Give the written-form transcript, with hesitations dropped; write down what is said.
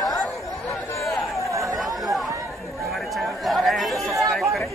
और आप लोग हमारे चैनल को नए हैं तो सब्सक्राइब करें।